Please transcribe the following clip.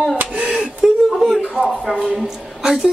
I'll be a cop, darling. I think.